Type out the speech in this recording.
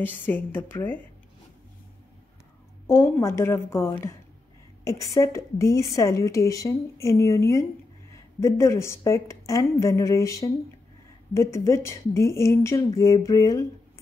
Saying the prayer. O Mother of God, accept these salutation in union with the respect and veneration with which the angel Gabriel